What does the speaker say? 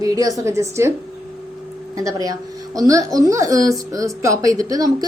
വീഡിയോസൊക്കെ ജസ്റ്റ് എന്താ പറയുക, ഒന്ന് സ്റ്റോപ്പ് ചെയ്തിട്ട് നമുക്ക്.